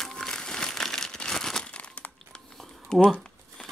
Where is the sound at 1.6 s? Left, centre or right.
Left.